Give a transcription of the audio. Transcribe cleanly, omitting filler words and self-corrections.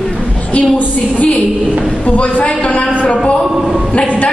Η μουσική που βοηθάει τον άνθρωπο να κοιτάξει.